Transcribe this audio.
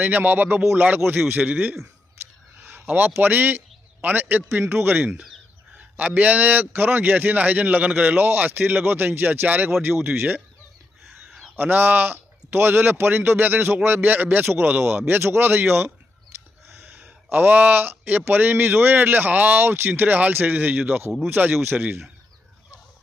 એના મા બાપે બહુ લાડકોડથી ઉછેરી હતી. હવે આ પરી અને એક પિન્ટુ કરીને આ બેને ખરો ને ઘેરથી નાહી જઈને લગ્ન કરેલો. આજથી લગભગ 3 4 એક વર્ષ જેવું થયું છે. અને તો જો એટલે પરીને તો બે ત્રણ છોકરો, બે છોકરો હતો, બે છોકરો થઈ ગયો. હવે એ પરીને મેં જોયું ને એટલે હાવ ચિંતરે હાલ શરીર થઈ ગયું હતું, આખું ડૂચા જેવું શરીર.